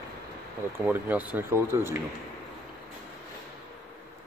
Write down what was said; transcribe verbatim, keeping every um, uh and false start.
Ale komoditní já si nechal otevřít, no.